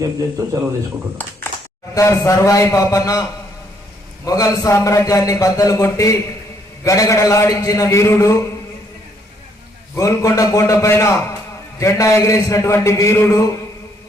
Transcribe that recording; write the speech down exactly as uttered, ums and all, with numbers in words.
చేస్తూ సెలవు తీసుకుంటున్నాం. సర్దార్ సర్వాయి పాపన్న మొఘల్ సామ్రాజ్యాన్ని బద్దలు కొట్టి గడగడలాడించిన వీరుడు, గోల్కొండ కోట పైన జెండా ఎగరేసినటువంటి వీరుడు.